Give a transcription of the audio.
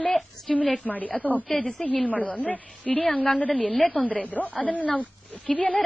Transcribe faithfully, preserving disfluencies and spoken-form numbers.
Stimulate ಮಾಡಿ ಅಥವಾ ಉತ್ತೇಜಿಸಿ ಹೀಲ್ ಮಾಡೋದು. ಅಂದ್ರೆ ಇಡೀ ಅಂಗಾಂಗದಲ್ಲಿ ಎಲ್ಲೇ ತೊಂದರೆ ಇದ್ರು ಅದನ್ನ ನಾವು ಕಿವಿಯಲ್ಲೇ.